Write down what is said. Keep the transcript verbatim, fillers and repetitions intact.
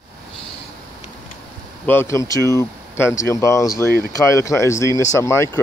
Welcome to Pentagon Barnsley. The car you're looking at is the Nissan Micra.